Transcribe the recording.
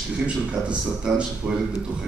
שליחים של כת השטן שפועלת בתוכנו.